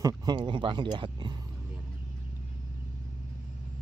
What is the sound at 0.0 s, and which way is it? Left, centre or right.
Speech, centre.